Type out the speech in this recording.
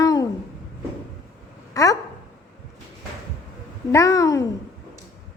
Down, up, down.